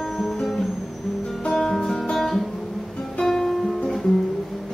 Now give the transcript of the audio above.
(no speech)